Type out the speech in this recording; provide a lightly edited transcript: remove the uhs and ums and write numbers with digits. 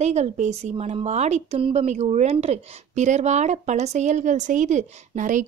பேசி மனம் வாடித் துன்பமிகு உழன்று பிறர் வாடப் பல செயல்கள் செய்து நரை.